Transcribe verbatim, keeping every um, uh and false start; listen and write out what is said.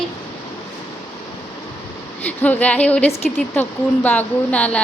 बघा, एवढेच किती थकून बागून आला.